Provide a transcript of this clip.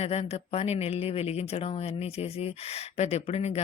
తప్ప నేనెళ్ళి వెలిగించడం అన్నీ చేసి పెద్ద ఎప్పుడు నేను.